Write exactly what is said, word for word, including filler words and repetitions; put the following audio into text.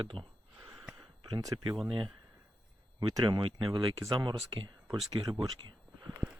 В принципі, вони витримують невеликі заморозки, польські грибочки.